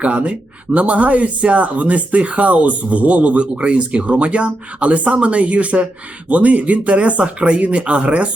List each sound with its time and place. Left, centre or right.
0.0 s speech: right